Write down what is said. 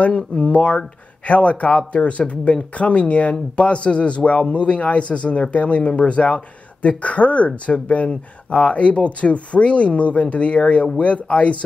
Unmarked helicopters have been coming in, buses as well, moving ISIS and their family members out. The Kurds have been able to freely move into the area with ISIS.